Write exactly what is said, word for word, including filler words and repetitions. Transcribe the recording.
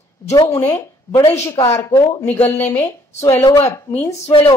जो उन्हें बड़े शिकार को निगलने में, swallow up means swallow.